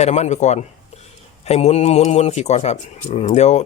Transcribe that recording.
น้ำมันไปก่อน ให้หมุนหมุนหมุนขี่ก่อนครับเดี๋ยว